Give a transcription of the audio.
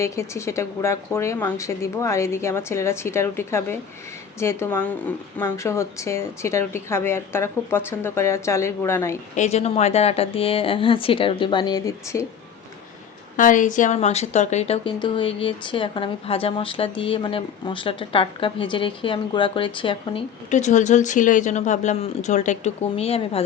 রেখেছি, সেটা গুঁড়া করে মাংসে দিব। আর এদিকে আমার ছেলেরা ছিটা রুটি খাবে, যেহেতু মাংস হচ্ছে ছিটা রুটি খাবে, আর তারা খুব পছন্দ করে, আর চালের গুঁড়া নাই, এই জন্য ময়দার আটা দিয়ে ছিটা রুটি বানিয়ে দিচ্ছি। আর এই যে আমার মাংসের তরকারিটাও কিন্তু হয়ে গিয়েছে। এখন আমি ভাজা মশলা দিয়ে, মানে মশলাটা টাটকা ভেজে রেখে আমি গুঁড়া করেছি এখনই। একটু ঝোল ঝোল ছিল, এই জন্য ভাবলাম ঝোলটা একটু কমিয়ে আমি ভাজা।